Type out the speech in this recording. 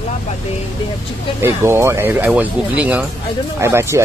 But they have chicken. Eh God, I was googling ah. I don't know. I baca.